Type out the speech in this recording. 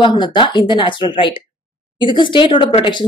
உருவாகுனது தான் இந்த natural right. இதுக்கு ஸ்டேட்டோட ப்ரொடெக்ஷன்.